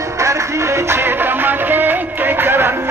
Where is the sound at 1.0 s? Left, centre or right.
Right.